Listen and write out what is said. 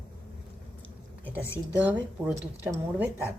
এটা সিদ্ধ হবে, পুরো দুধটা মরবে, তারপর।